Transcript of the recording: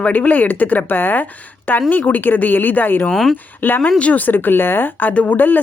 வடிவில் எடுத்துக்கிறப்ப தண்ணி குடிக்கிறது எளிதாயிரும். லெமன் ஜூஸ் இருக்குல்ல, அது உடலில்.